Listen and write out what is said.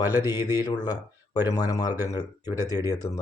പല രീതിയിലുള്ള വരുമാന മാർഗങ്ങൾ ഇവരെ തേടിയെത്തുന്ന.